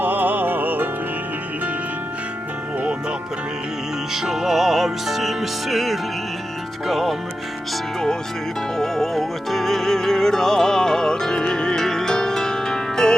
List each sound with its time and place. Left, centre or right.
0.0 s music: right
4.1 s music: centre
6.8 s speech: centre
8.8 s music: centre